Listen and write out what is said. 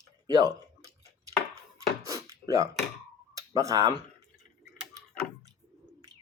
เปรี้ยว เปรี้ยว มะขาม